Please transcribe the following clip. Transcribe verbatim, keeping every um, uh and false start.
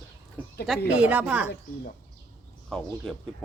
จักปีแล้วพ่อ ปีแล้ว เข้ากรุงเทพสิบ